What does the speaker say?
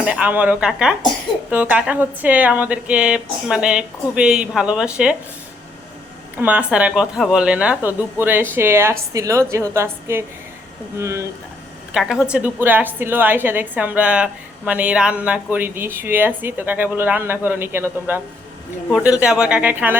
মানে আমারও কাকা। তো কাকা হচ্ছে আমাদেরকে মানে খুবই ভালোবাসে, মা ছাড়া কথা বলে না। তো দুপুরে সে আসছিল, যেহেতু আজকে কাকা হচ্ছে দুপুরে আসছিল, আইসা দেখছে আমরা মানে রান্না করিনি, শুয়ে আছি। তো কাকা বললো রান্না করনি কেন তোমরা? হোটেলতে আবার কাকা খানা।